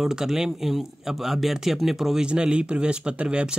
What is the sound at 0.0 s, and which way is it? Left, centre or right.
Speech, centre.